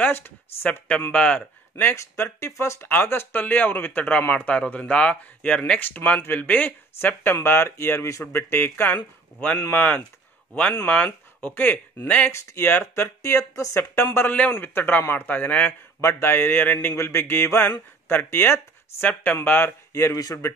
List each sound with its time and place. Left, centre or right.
0.0 s speech: left
1.1 s speech: centre
2.0 s speech: left; by 5.8 s centre
5.8 s speech: left
12.3 s speech: left
13.7 s speech: left
14.3 s speech: left
16.0 s speech: left
19.9 s speech: left